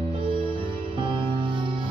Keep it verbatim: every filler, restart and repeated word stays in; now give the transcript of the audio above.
(no speech)